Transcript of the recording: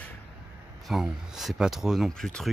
Enfin, c'est pas trop non plus le truc.